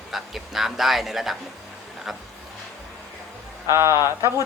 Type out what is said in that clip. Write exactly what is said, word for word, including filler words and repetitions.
กักเก็บน้ำได้ในระดับหนึ่งนะครับ อ่าถ้าพูด